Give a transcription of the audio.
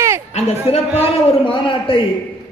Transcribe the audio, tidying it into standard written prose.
அந்த சிறப்பான ஒரு மாநாட்டை.